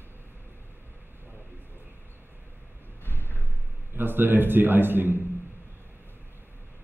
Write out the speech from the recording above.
1. FC Eislingen.